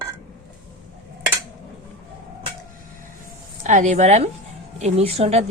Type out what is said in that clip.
আর এবার আমি এই মিশ্রণটা।